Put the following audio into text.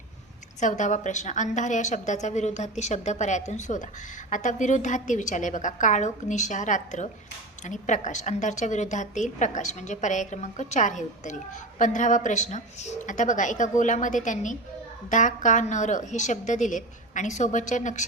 14वा प्रश्न, अंधार या शब्दाचा विरुद्धार्थी शब्द पर्यायातून शोधा. आता विरुद्धार्थी विचारले बघा, काळोख, निशा, रात्र आणि प्रकाश. अंधारच्या विरुद्धात येईल प्रकाश, म्हणजे पर्याय क्रमांक 4 हे उत्तर येईल. 15वा प्रश्न, आता बघा एका गोलामध्ये त्यांनी दा का न र हे शब्द दिलेत आणि सोबतच्या नक्षी.